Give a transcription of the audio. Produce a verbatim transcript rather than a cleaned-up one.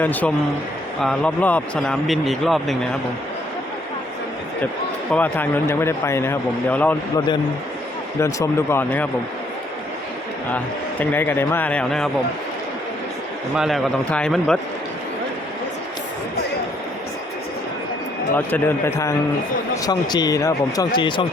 ดินชมอารอบๆสนามบินอีกรอบหนึ่งนะครับผม แต่เพราะว่าทางนั้นยังไม่ได้ไปนะครับผมเดี๋ยวเราเราเดิน เดินชมดูก่อนนะครับผม อ่าจังไดก็ได้มาแล้วนะครับผม ได้มาแล้วก็ต้องทายมันเบิด เราจะเดินไปทางช่องจีนะครับผมช่องจีช่อง